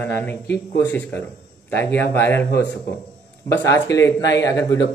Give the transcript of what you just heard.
बनाने की कोशिश करो ताकि आप वायरल हो सको। बस आज के लिए इतना ही। अगर वीडियो।